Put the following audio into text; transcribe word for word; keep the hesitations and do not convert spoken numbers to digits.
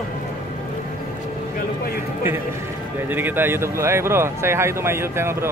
Gak lupa YouTube. Ya, jadi kita YouTube dulu. Hey bro, say hi to my YouTube channel, bro.